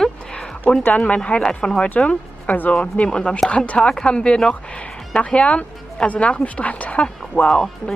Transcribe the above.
Und dann mein Highlight von heute, also neben unserem Strandtag haben wir noch nachher, also nach dem Strandtag, wow, bin